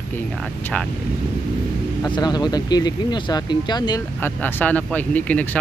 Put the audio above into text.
Aking channel. At salamat sa pagtangkilik ninyo sa aking channel at sana po ay hindi kayo nagsawa.